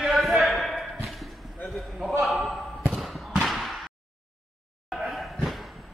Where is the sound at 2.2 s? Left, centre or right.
Centre.